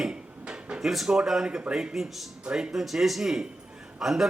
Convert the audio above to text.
తెలుసుకోవడానికి ప్రయత్నం చేసి అందరు.